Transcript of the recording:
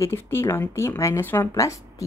Negative t ln t minus 1 plus t.